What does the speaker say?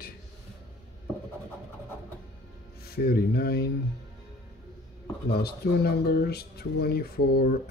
39. Last two numbers, 24.